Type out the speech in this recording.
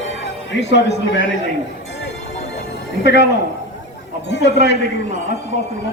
Register ఆఫీసులో marriage అయింది. ఇంతకాలం ఆ భూపతిరాయుడి దగ్గర ఉన్న ఆస్తిపాస్తులు.